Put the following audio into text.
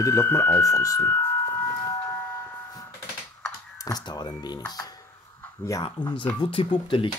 Die Lok mal aufrüsten. Das dauert ein wenig. Ja, unser Wutzibub, der liegt